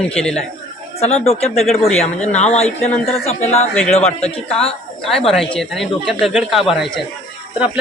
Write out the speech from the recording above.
केलेलं आहे. चला डोक्यात दगड भरूया, म्हणजे नाव ऐकल्यानंतरच आपल्याला वेगळं वाटतं की का काय भरायचे आहेत आणि डोक्यात दगड का भरायचे आहेत. तर आपल्या.